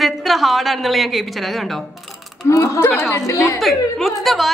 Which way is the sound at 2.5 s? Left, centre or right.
Left.